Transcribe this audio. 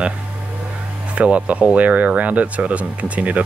Fill up the whole area around it so it doesn't continue to